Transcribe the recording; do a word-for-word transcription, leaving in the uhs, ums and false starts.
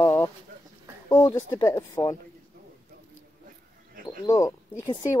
All just a bit of fun. But look, you can see.